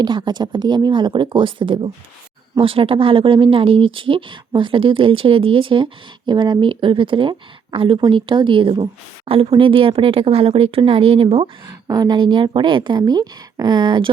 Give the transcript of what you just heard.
ঢাকা চাপা দিয়ে আমি ভালো করে কষতে দেবো। মশলাটা ভালো করে আমি নাড়িয়ে নিচ্ছি। মশলা দিয়েও তেল ছেড়ে দিয়েছে। এবার আমি ওর ভেতরে আলু পনিরটাও দিয়ে দেবো। আলু পনির দেওয়ার পরে এটাকে ভালো করে একটু নাড়িয়ে নেব। নাড়িয়ে নেওয়ার পরে এতে আমি।